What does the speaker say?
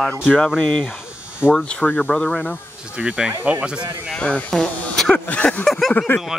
Do you have any words for your brother right now? Just do your thing. Oh, watch this.